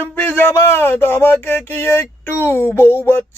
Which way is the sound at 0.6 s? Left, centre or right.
Left.